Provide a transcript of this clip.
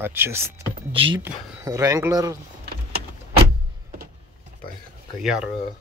Acest Jeep Wrangler. Stai, că iar.